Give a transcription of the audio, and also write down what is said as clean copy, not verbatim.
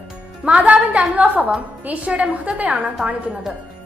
മാതാവിന്റെ അനുഭാവം ഈശോയുടെ മഹത്വത്തെയാണ് കാണിക്കുന്നത്.